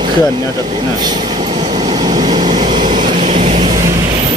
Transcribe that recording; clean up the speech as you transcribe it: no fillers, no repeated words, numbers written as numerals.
Khươn nyob rau tim no.